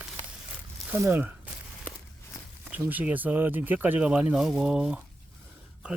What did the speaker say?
터널 정식에서 지금 갯가지가 많이 나오고.